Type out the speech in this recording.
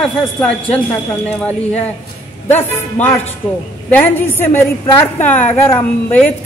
फैसला जनता करने वाली है 10 मार्च को। बहन जी से मेरी प्रार्थना है, अगर अम्बेडकर।